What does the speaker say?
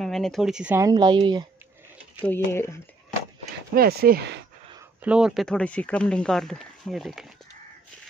मैंने थोड़ी सी सैंड लाई हुई है, तो ये वैसे फ्लोर पे थोड़ी सी क्रम्बलिंग कर दो। ये देखें।